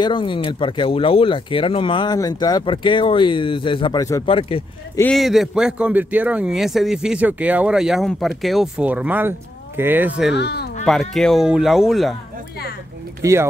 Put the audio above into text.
En el parqueo Hula Hula, que era nomás la entrada al parqueo y se desapareció el parque. Y después convirtieron en ese edificio que ahora ya es un parqueo formal, que es el parqueo Hula Hula. Y